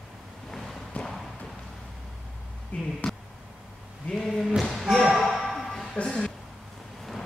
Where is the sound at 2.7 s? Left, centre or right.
Left.